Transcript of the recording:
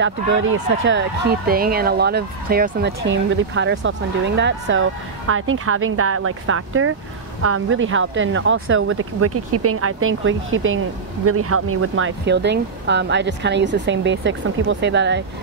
Adaptability is such a key thing, and a lot of players on the team really pride ourselves on doing that. So I think having that like factor really helped. And also with the wicketkeeping, I think wicketkeeping really helped me with my fielding. I just kind of use the same basics. Some people say that I